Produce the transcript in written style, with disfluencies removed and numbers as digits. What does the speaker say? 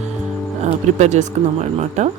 Prepare చేసుకుందాం అనమాట.